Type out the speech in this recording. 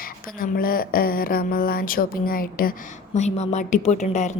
അപ്പം നമ്മൾ റമളാൻ ഷോപ്പിങ്ങായിട്ട് മഹിമ മാട്ടിൽ പോയിട്ടുണ്ടായിരുന്നു.